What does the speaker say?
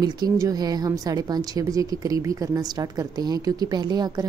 Milking जो है हम 5:30-6 बजे के करीब ही करना स्टार्ट करते हैं, क्योंकि पहले आकर।